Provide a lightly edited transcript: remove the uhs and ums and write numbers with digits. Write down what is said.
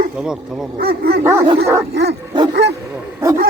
Tamam tamam oğlum. Tamam.